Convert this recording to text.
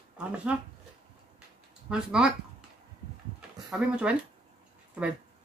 Manisnya manis banget. Abi mau cobain? Cobain.